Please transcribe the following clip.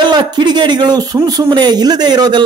ಎಲ್ಲ ಕಿಡಿಗೇಡಿಗಳು ಸುಮ್ಮನೆ ಇಲ್ಲದೆ ಇರೋದೆಲ್ಲ.